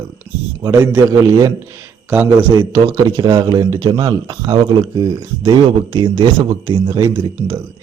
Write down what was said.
வட இந்தியர்கள் ஏன் காங்கிரஸை தோற்கடிக்கிறார்கள் என்று சொன்னால் அவர்களுக்கு தெய்வ பக்தியும் தேசபக்தியும் நிறைந்திருக்கின்றது.